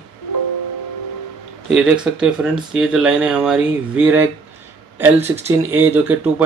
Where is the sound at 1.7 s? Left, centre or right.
Centre.